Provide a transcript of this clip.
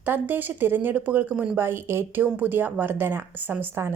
തദ്ദേശ തിരഞ്ഞെടുപ്പുകൾക്ക് മുൻപായി ഏറ്റവും പുതിയ വർധന സംസ്ഥാനത്ത്.